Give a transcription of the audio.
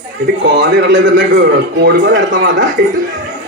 ఇది కాలు ఇరలేదు నాకు, కోడి కాలు ఎడతావా? ఇటు.